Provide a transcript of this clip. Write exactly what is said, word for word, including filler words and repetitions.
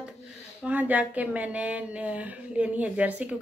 वहाँ जाके मैंने लेनी है जर्सी, क्योंकि।